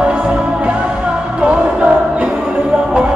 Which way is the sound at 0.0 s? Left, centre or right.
Right.